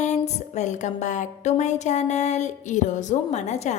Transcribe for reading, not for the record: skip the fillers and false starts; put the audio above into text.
Friends, welcome back to my channel. ఈరోజు మన